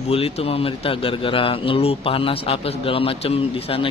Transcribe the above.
Bully tuh Mama Rita gara-gara ngeluh panas apa segala macem di sana.